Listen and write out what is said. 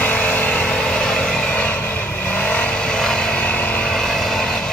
(no speech)